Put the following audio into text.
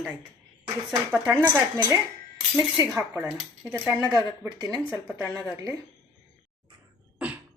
ಆಯಿತು. ಇದು ಸ್ವಲ್ಪ ತಣ್ಣಗಾದ್ಮೇಲೆ ಮಿಕ್ಸಿಗೆ ಹಾಕ್ಕೊಳ್ಳೋಣ. ಇದು ತಣ್ಣಗಾಗಕ್ಕೆ ಬಿಡ್ತೀನಿ, ಸ್ವಲ್ಪ ತಣ್ಣಗಾಗಲಿ.